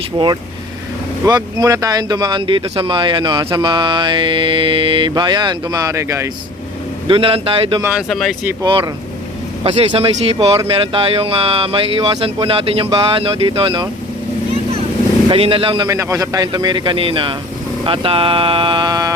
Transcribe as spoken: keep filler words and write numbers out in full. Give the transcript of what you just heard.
Fishport. Huwag muna tayong dumaan dito sa may ano, sa may bayan, kumare guys. Doon na lang tayo dumaan sa may C four. Kasi sa may C four, meron tayong uh, may iwasan po natin yung baha, no, dito, no. Kanina lang na may nakausap tayong tumiri kanina. At ah,